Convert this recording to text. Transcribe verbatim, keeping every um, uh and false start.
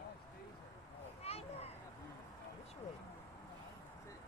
Mis sul on?